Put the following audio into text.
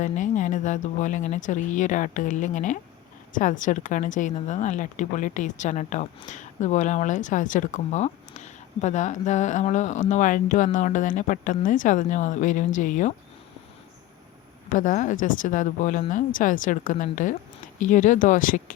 തന്നെ ഞാനിത് അതുപോലെ ഇങ്ങനെ ചെറിയൊരു ആട്ടുകല്ലിൽ ഇങ്ങനെ ചതച്ചെടുക്കുകയാണ് ചെയ്യുന്നത്. നല്ല അടിപൊളി ടേസ്റ്റാണ് കേട്ടോ അതുപോലെ നമ്മൾ ചതച്ചെടുക്കുമ്പോൾ. അപ്പോൾ അതാ നമ്മൾ ഒന്ന് വഴണ്ടി വന്നതുകൊണ്ട് തന്നെ പെട്ടെന്ന് ചതഞ്ഞ് വരികയും ചെയ്യും. അപ്പോൾ അതാ ജസ്റ്റ് ഇത് അതുപോലെ ഒന്ന് ചതച്ചെടുക്കുന്നുണ്ട്. ഈ ഒരു ദോശയ്ക്ക്.